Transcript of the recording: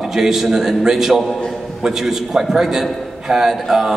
To Jason and Rachel, when she was quite pregnant, had.